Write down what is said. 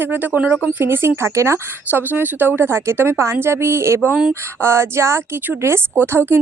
সেগুলোতে কোনো রকম ফিনিশিং থাকে না, সবসময় সুতা উঠে থাকে। তো আমি পাঞ্জাবি এবং যা কিছু ড্রেস কোথাও কিন্তু।